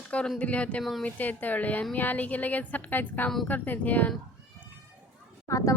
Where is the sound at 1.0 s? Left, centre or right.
Left.